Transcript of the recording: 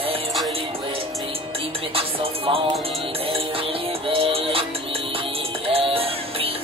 They ain't really with me. These bitches so phony. They ain't really with me. Yeah.